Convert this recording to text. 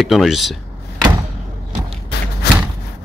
Teknolojisi.